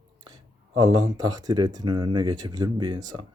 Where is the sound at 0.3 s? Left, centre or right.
Centre.